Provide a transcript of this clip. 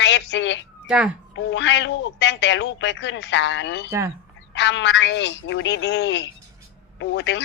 FC จ้ะ ปู่ให้ลูกตั้งแต่ลูกไปขึ้นศาล จ้ะ ทำไมอยู่ดีๆ ปู่ถึง